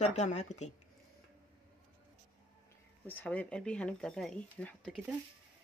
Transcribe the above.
ارجع معاكم تاني. بص حبايب قلبي، هنبدأ بقى إيه نحط كده.